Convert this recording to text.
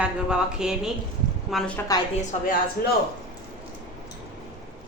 আগে বাবা খেয়ে নিক, মানুষটা কাজ দিয়ে সবে আসলো।